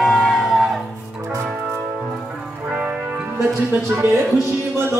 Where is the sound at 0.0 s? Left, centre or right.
Centre.